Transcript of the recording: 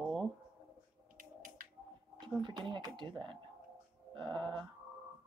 I keep on forgetting I could do that.